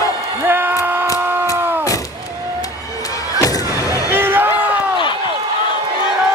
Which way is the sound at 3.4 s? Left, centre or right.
Left.